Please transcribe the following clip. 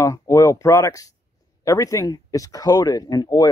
Oil products. Everything is coated in oil.